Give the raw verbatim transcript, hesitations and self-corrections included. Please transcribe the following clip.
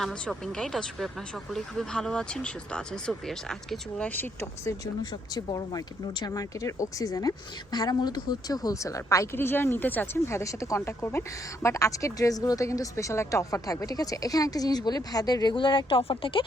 Channel shopping guide. আশা করি আপনারা সকলেই খুবই ভালো আছেন, সুস্থ আছেন। সো ভিউয়ার্স, আজকে চলে আসছি টপসের জন্য সবচেয়ে বড় মার্কেট নূরজাহান মার্কেটের অক্সিজেনে। ভাইরা মূলত হচ্ছে হোলসেলার, পাইকারি যারা নিতে চাচ্ছেন ভাইদের সাথে কন্ট্যাক্ট করবেন। বাট আজকের ড্রেসগুলোতে কিন্তু স্পেশাল একটা অফার থাকবে, ঠিক আছে? এখানে একটা জিনিস বলি, ভাইদের রেগুলার একটা অফার থাকে।